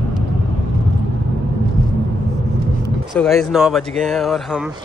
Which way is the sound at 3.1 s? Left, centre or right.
Centre.